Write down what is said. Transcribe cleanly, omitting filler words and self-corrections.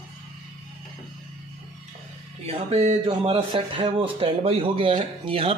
यहाँ पे जो हमारा सेट है वो स्टैंड बाई हो गया है। यहाँ।